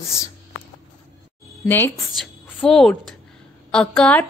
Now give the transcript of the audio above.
Next, fourth, a car.